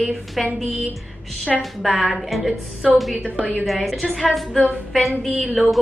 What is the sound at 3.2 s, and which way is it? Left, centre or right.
Speech, right.